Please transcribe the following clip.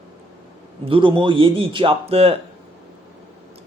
Durumu 7-2 yaptı.